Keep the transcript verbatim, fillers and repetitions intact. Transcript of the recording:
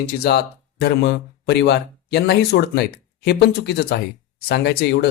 त्यांची जात, धर्म, परिवार यांनाही सोडत नाहीत. हे पण चुकीचंच आहे. सांगायचं एवढं.